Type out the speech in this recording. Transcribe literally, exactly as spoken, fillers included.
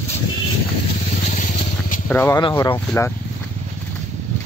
रवाना हो रहा हूँ फ़िलहाल।